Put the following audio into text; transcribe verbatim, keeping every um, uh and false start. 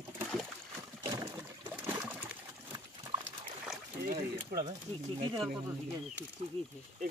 এইখান থেকে কুড়াবে। ঠিক ঠিকই দেখার কত ঠিক আছে, ঠিক ঠিকই।